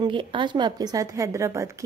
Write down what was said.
आज मैं आपके साथ हैदराबाद की।